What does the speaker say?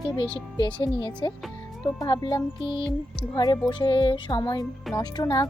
বেশি বেছে নিয়েছে। তো ভাবলাম কি ঘরে বসে সময় নষ্ট না।